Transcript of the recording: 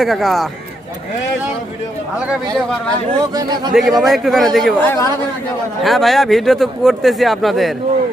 কাকা দেখি বাবা একটুখানি দেখি। হ্যাঁ ভাইয়া, ভিডিও তো করতেছি আপনাদের।